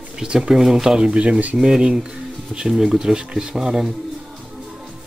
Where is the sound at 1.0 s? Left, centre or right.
Right; by 3.8 s centre.